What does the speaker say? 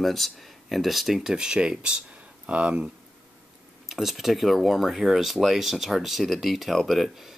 And distinctive shapes. This particular warmer here is lace, and it's hard to see the detail, but it